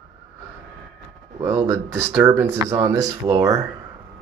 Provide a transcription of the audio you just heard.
Well, the disturbance is on this floor.